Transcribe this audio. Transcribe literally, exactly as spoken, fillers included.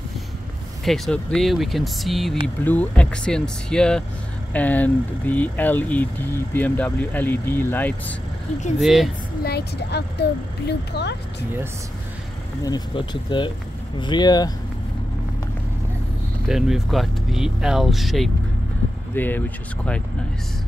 Okay, so there we can see the blue accents here and the L E D, B M W L E D lights. You can there. See it's lighted up the blue part. Yes. And then if we go to the rear, then we've got the L shape there, which is quite nice.